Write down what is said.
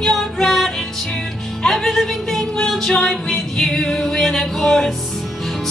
Your gratitude, every living thing will join with you in a chorus.